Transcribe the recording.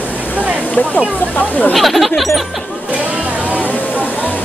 몇 개 없었다.